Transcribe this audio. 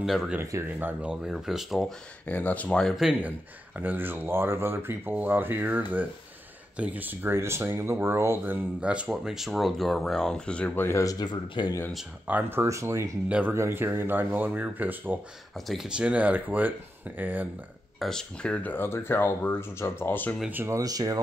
Never going to carry a 9mm pistol, and that's my opinion. I know there's a lot of other people out here that think it's the greatest thing in the world, and that's what makes the world go around, because everybody has different opinions. I'm personally never going to carry a 9mm pistol. I think it's inadequate, and as compared to other calibers, which I've also mentioned on this channel.